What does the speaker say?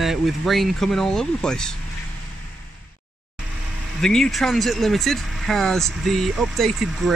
With rain coming all over the place. The new Transit Limited has the updated grille.